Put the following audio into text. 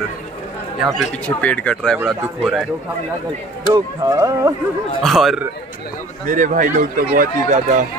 यहाँ पे पीछे पेड़ कट रहा है, बड़ा दुख हो रहा है। और मेरे भाई लोग तो बहुत ही ज़्यादा।